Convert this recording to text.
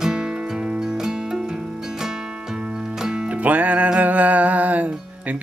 To plan out a life and